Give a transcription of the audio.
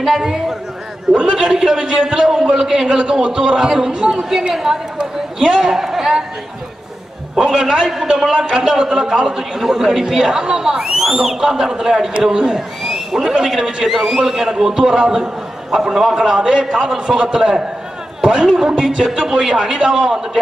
என்னது? ஒண்ணு கடிக்கிற விஷயத்துல உங்களுக்கு எங்களுக்கும் ஒத்து வராது. ரொம்ப முக்கியமே. ஏன் உங்க நாய் கூட்டம் எல்லாம் கண்ட இடத்துல காலை தூக்கிட்டு ஒண்ணு கடிப்பிய, அங்க உட்கார்ந்த இடத்துல அடிக்கிறவங்க. ஒண்ணு கடிக்கிற விஷயத்துல உங்களுக்கு எனக்கு ஒத்து வராது அப்படின்னு வாக்கல. அதே காதல் சோகத்துல பள்ளி முட்டி செத்து போய் அனிதாவா வந்துட்டேன்.